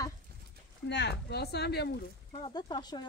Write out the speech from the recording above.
نه، واسه هم بیا مورو. ها، ده تا شوی.